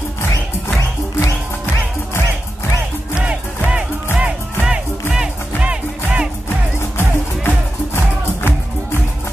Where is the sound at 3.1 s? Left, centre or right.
Centre.